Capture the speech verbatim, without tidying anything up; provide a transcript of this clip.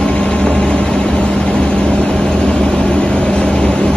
(no speech)